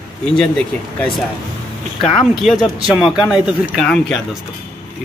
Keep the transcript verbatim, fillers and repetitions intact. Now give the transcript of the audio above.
Engine देखिए कैसा है। काम किया जब चमका नहीं तो फिर काम क्या दोस्तों।